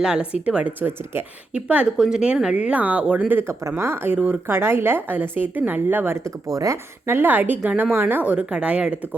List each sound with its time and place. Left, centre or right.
0.0 s speech: centre
0.8 s speech: right
1.5 s speech: right
2.0 s speech: centre
3.4 s speech: right
6.2 s speech: right
7.2 s a woman's voice: right